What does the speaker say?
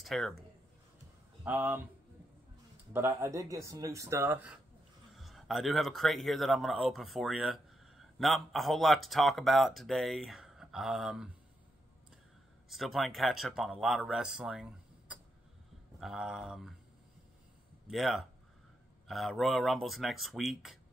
Terrible. But I did get some new stuff. I do have a crate here that I'm going to open for you. Not a whole lot to talk about today. Still playing catch up on a lot of wrestling. Yeah. Royal Rumble's next week.